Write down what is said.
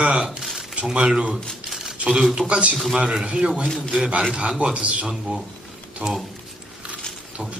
정말로 저도 똑같이 그 말을 하려고 했는데 말을 다 한 것 같아서 전 뭐 더.